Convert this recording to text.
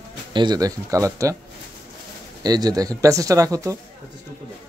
এই যে দেখেন কালারটা, এই যে দেখেন প্যাসেজটা রাখো তো।